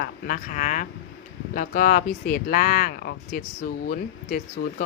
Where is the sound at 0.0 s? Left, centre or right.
Left.